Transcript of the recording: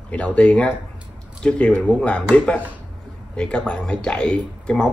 Thì đầu tiên á, trước khi mình muốn làm dip á, thì các bạn hãy chạy cái móng.